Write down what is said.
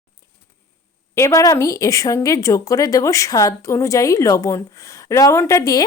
এবার আমি এর সঙ্গে যোগ করে দেব স্বাদ অনুযায়ী লবণ। লবণটা দিয়ে